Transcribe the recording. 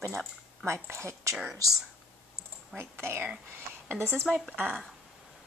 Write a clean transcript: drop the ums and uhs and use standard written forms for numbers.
Open up my pictures right there. And this is my